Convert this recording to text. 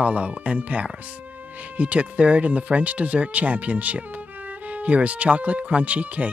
Carlo and Paris. He took third in the French Dessert Championship. Here is Chocolate Crunchy Cake.